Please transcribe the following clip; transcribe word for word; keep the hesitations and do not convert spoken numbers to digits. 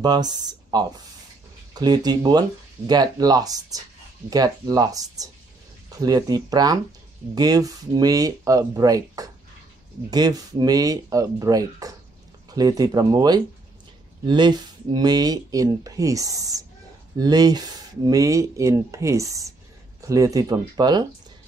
Buzz off. ឃ្លាទីបួន Get lost, get lost. ឃ្លាទីប្រាំ Give me a break, give me a break. ឃ្លាទីប្រាំមួយ Leave me in peace, leave me in peace. ឃ្លាទីប្រាំពីរ។